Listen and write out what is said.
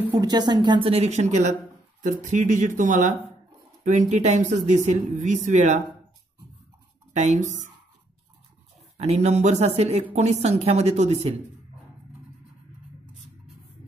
पुढच्या संख्यांचं निरीक्षण केलात तर 3 डिजिट तुम्हाला 20 टाइम्सच दिसेल, 20 वेळा टाइम्स, आणि नंबर्स असेल 19 संख्यामध्ये तो दिसेल.